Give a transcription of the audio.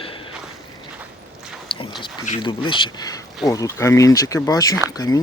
Зараз підійду ближче. О, тут камінчики бачу. Камінчики.